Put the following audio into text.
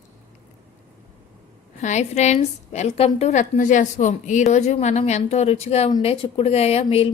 Hi friends, welcome to Ratnaja's home. ఈరోజు మనం ఎంతో రుచిగా ఉండే చిక్కుడుగాయ మీల్